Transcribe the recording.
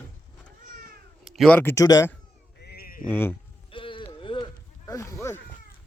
QR kichu de.